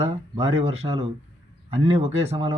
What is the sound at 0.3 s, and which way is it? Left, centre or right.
A man's voice, right.